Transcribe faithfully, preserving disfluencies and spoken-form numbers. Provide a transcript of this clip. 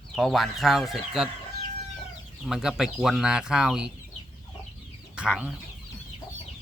พอหว่านข้าวเสร็จก็ มันก็ไปกวนนาข้าวอีก ขัง